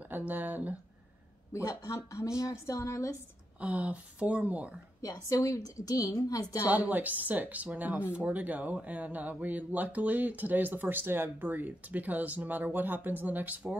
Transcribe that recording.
And then we have, how many are still on our list? 4 more. Yeah, so Dean has done. So out of like 6, we now have 4 to go. And we luckily, today's the first day I've breathed, because no matter what happens in the next 4,